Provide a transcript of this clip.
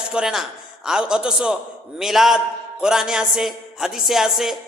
করে না। আর অথচ মিলাদ কোরআনে আছে, হাদিসে আছে।